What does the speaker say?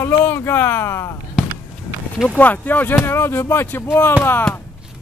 Longa, no quartel-general dos bate-bola.